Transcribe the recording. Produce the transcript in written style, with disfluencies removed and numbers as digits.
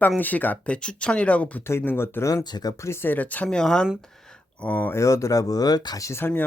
방식 앞에 추천이라고 붙어 있는 것들은 제가 프리세일에 참여한 에어드랍을 다시